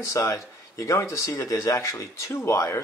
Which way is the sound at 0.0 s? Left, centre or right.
Left.